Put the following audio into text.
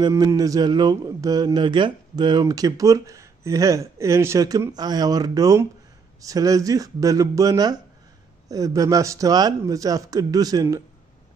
የምንዘለው በነገ በዮም ኪፑር ይህን ሸክም አያወርደውም። ስለዚህ በልቦና በማስተዋል መጽሐፍ ቅዱስን።